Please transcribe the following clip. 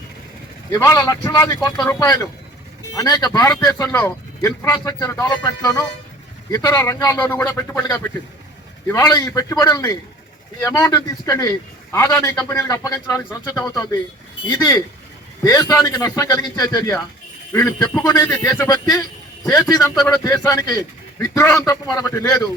ఇవాళ లక్షలాది కోట్ల రూపాయలు అనేక భారతదేశంలో ఇన్ఫ్రాస్ట్రక్చర్ డెవలప్మెంట్ లోను ఇతర రంగాల్లోనూ కూడా పెట్టుబడులుగా పెట్టింది. ఇవాళ ఈ పెట్టుబడుల్ని, ఈ అమౌంట్ తీసుకెళ్లి ఆదానీ కంపెనీలకు అప్పగించడానికి సంసిద్ధమవుతోంది. ఇది దేశానికి నష్టం కలిగించే చర్య. వీళ్ళు చెప్పుకునేది దేశభక్తి, చేసేదంతా కూడా దేశానికి విద్రోహం తప్ప మరొకటి లేదు.